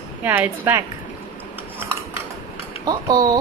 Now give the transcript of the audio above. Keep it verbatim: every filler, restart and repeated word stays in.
Yeah, it's back. Uh-oh.